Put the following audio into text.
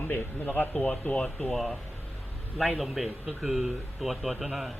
เบรกแล้วก็ตัว ไล่ลมเบรกก็คือตัวนั้น